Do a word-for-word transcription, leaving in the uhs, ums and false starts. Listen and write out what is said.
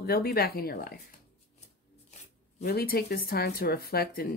They'll be back in your life. Really take this time to reflect and